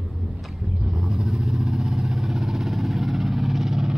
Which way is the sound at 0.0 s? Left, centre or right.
Centre.